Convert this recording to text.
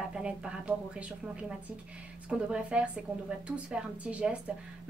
La planète par rapport au réchauffement climatique. Ce qu'on devrait faire, c'est qu'on devrait tous faire un petit geste.